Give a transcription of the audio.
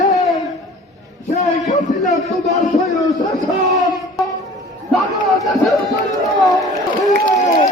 শেখ হাসিনা, তোমার স্বৈর শাসন বাংলাদেশের জন্য।